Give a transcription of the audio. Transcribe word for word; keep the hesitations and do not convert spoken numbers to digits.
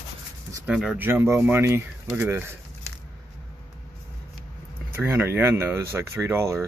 And spend our jumbo money. Look at this. three hundred yen though is like three dollars.